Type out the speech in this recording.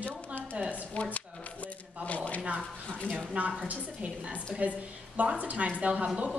Don't let the sports folks live in a bubble and not participate in this, because lots of times they'll have local